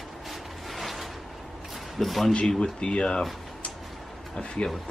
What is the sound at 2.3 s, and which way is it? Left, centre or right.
Speech, left.